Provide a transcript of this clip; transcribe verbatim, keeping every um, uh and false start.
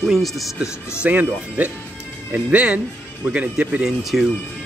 Cleans the, the, the sand off of it. And then we're gonna dip it into